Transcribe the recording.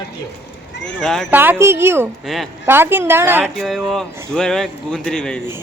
પાકી ગયું. હે? પાકીને દાણા. સાટ્યો આવ્યો, જુવાર હોય, ગુંદરી વાવી.